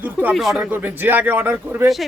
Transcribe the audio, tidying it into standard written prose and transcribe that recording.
দ্রুত আপনি অর্ডার করবেন, যে আগে অর্ডার করবে।